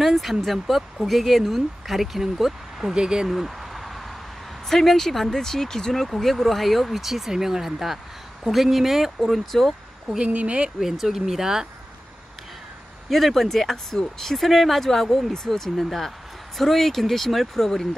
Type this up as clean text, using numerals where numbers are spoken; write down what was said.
삼전법, 고객의 눈, 가리키는 곳, 고객의 눈. 설명 시 반드시 기준을 고객으로 하여 위치 설명을 한다. 고객님의 오른쪽, 고객님의 왼쪽입니다. 여덟 번째, 악수. 시선을 마주하고 미소 짓는다. 서로의 경계심을 풀어버린다.